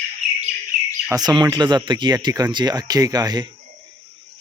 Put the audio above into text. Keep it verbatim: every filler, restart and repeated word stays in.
असं म्हटलं जातं की या ठिकाणची आख्यायिका आहे.